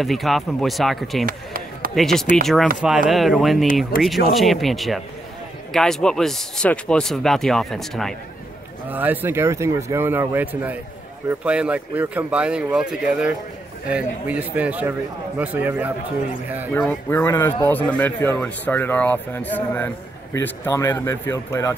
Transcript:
Of the Coffman boys soccer team. They just beat Jerome 5-0 to win the regional championship. Guys, what was so explosive about the offense tonight? I just think everything was going our way tonight. We were playing like we were combining well together, and we just finished mostly every opportunity we had. We were winning those balls in the midfield, which started our offense, and then we just dominated the midfield, played out.